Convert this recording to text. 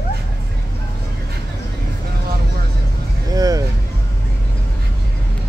It's been a lot of work. Yeah.